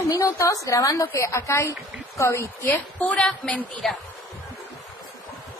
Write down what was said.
Minutos grabando que acá hay COVID y es pura mentira.